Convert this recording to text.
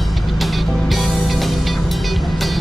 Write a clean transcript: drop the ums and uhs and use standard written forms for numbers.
(no speech)